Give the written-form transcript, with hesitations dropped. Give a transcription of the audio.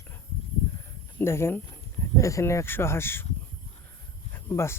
দেখেন এখানে 100 হাঁস বাচ্চা।